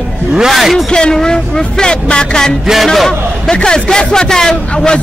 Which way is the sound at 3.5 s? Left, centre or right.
Centre.